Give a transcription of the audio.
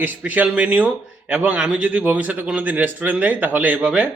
Special menu, এবং আমি যদি ভবিষ্যতে কোনোদিন রেস্টুরেন্ট দেই তাহলে এভাবে।